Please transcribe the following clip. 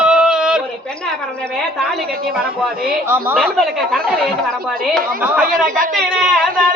ஒரு பெண்ணா பிறந்தவே தாலி கட்டி வரும்போது நல்வழுக்க கரத்துல ஏந்தி வரும்போது ஐயனை கட்டினே.